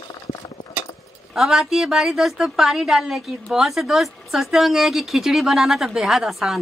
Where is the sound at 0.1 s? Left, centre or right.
Left.